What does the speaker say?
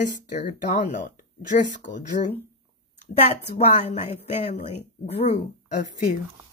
Mr. Donald Driscoll Drew. That's why my family grew a few.